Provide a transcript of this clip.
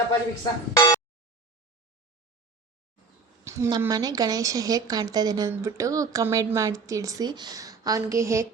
ನಮ್ಮ ಮನೆ ಗಣೇಶ ಹೇಗೆ ಕಾಣ್ತಾ ಇದ್ದಾನೆ ಅಂದ್ಬಿಟ್ಟು ಕಮೆಂಟ್ ಮಾಡಿ ತಿಳಿಸಿ. ಅವನಿಗೆ ಹೇಗೆ.